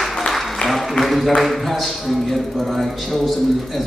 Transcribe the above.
Dr. Williams, I didn't pastoring yet, but I chose him as